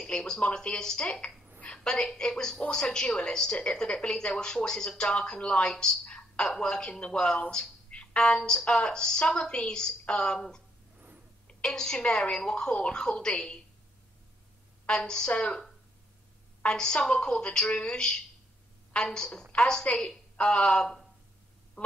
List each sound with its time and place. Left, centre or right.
0.4 s a woman's voice: centre
6.0 s a sound: centre
6.4 s a woman's voice: centre
11.6 s a woman's voice: centre
14.9 s a woman's voice: centre
21.8 s a sound: left